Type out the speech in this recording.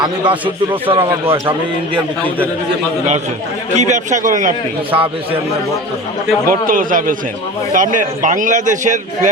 আমি 62 বছর আমার বয়স, আমি ইন্ডিয়ান বিক্রি করি। আচ্ছা। কি ব্যবসা করেন আপনি? চা বেশি আপনার বর্তমান। বটতলা চা বেচেন। তা আপনি বাংলাদেশের ফ্ল্যাগ।